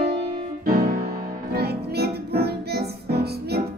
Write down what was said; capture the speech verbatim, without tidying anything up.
ברויט מיט בולבעס, פֿלייש מיט.